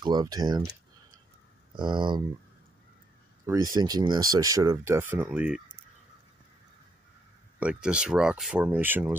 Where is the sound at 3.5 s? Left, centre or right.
Centre.